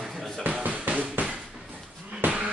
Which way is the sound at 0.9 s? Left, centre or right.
Right.